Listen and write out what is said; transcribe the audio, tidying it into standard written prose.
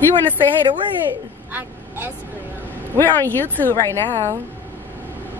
You want to say hey to what? S girl. We're on YouTube right now.